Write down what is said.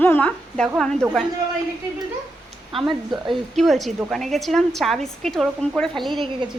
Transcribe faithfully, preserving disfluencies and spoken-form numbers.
মামা দেখো, আমি দোকান আমার কি বলছি, দোকানে গেছিলাম, চা বিস্কিট ওরকম করে ফেলেই রেখে গেছি।